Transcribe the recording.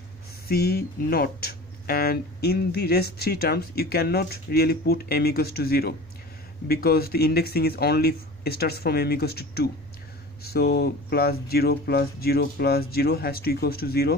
C naught, and in the rest three terms you cannot really put m equals to 0 because the indexing is only starts from m equals to 2. So plus 0 plus 0 plus 0 has to equals to 0.